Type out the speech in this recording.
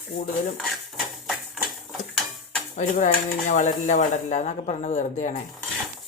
കൂടുതലും ഒരു പ്രായം കഴിഞ്ഞാൽ വളരില്ല വളരില്ല എന്നൊക്കെ പറഞ്ഞത് വെറുതെയാണേ.